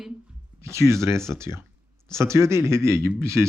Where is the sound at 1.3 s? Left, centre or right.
Right.